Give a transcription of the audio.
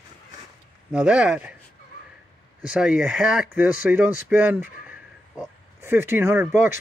Now that is how you hack this so you don't spend 1,500 bucks.